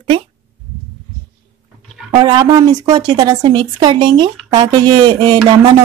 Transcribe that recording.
और अब हम इसको अच्छी तरह से मिक्स कर लेंगे ताकि ये लेमन।